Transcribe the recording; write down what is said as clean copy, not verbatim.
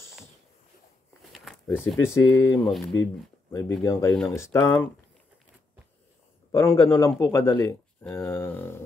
Recipe C, mabibigyan kayo ng stamp. Parang gano'n lang po kadali.